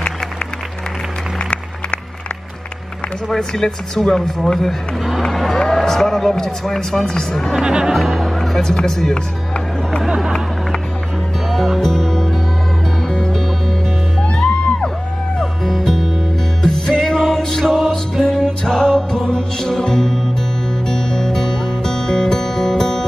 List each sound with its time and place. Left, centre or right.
3.3 s speech: centre
7.5 s speech: centre
7.9 s music: centre
10.0 s speech: centre
11.4 s music: centre
14.3 s music: left
15.3 s music: centre